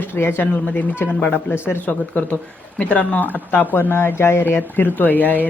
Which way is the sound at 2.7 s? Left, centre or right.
Left.